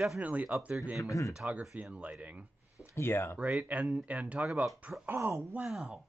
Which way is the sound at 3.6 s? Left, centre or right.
Right.